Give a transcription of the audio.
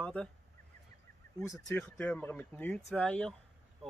Rausziehen tun wir mit 9 Zweier.